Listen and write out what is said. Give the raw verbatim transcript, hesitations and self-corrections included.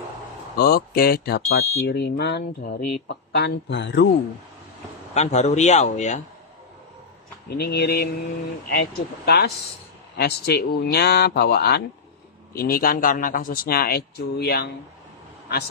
Oke, dapat kiriman dari Pekanbaru, Pekanbaru Riau ya. Ini ngirim E C U bekas, S C U-nya bawaan. Ini kan karena kasusnya E C U yang